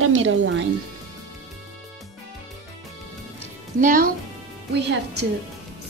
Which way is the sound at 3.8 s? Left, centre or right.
Right.